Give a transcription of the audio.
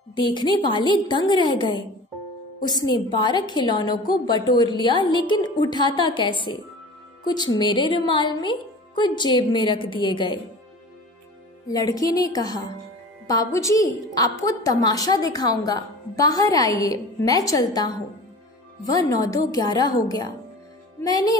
देखने वाले दंग रह गए। उसने 12 खिलौनों को बटोर लिया, लेकिन उठाता कैसे? कुछ मेरे रुमाल में, कुछ जेब में रख दिए गए। लड़के ने कहा, बाबूजी आपको तमाशा दिखाऊंगा, बाहर आइए, मैं चलता हूँ। वह 9 2 11 हो गया। मैंने